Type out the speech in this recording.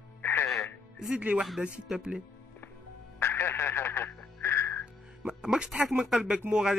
زيد لي واحدة s'il te plaît. ماكش تضحك من قلبك مو.